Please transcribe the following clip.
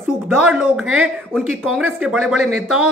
रसूखदार लोग हैं, उनकी कांग्रेस के बड़े बड़े नेताओं।